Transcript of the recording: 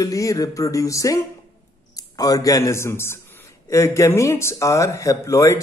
Reproducing organisms. Gametes are haploid.